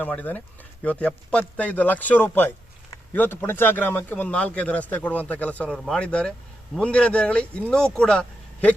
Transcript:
ಮಾಡಿದ್ದಾನೆ. ಇವತ್ತು 75 ಲಕ್ಷ ರೂಪಾಯಿ ಇವತ್ತು ಪುಣಚ ಗ್ರಾಮಕ್ಕೆ ಒಂದು 4-5 ರಸ್ತೆ ಕೊಡುವಂಥ ಕೆಲಸವನ್ನು ಅವರು ಮಾಡಿದ್ದಾರೆ. ಮುಂದಿನ ದಿನಗಳಲ್ಲಿ ಇನ್ನೂ ಕೂಡ.